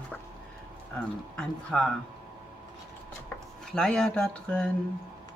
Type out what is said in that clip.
Ein paar Flyer da drin.